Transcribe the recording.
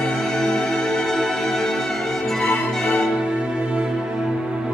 (no speech)